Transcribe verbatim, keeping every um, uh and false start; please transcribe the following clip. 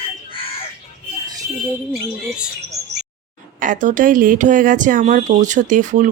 শিবেরই মন্দির। এতটাই লেট হয়ে গেছে আমার পৌঁছতে, ফুল।